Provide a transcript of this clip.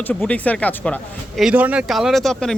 হচ্ছে বুটিক্সের কাজ করা। এই ধরনের কালারে তো আপনারা।